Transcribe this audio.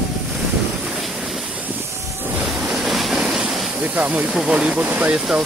Wyhamuj powoli, bo tutaj jest ta